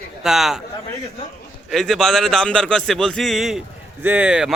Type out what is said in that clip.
তা এই যে বাজারে দাম দর করছে, বলছি যে।